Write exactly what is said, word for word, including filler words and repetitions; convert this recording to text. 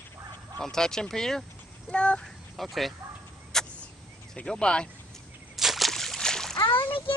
Don't touch him, Peter? No. Okay. Say goodbye. I want to get.